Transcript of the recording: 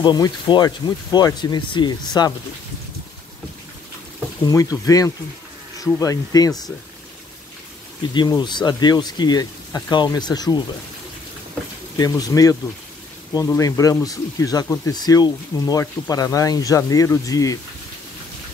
Chuva muito forte nesse sábado, com muito vento, chuva intensa. Pedimos a Deus que acalme essa chuva. Temos medo quando lembramos o que já aconteceu no norte do Paraná em janeiro de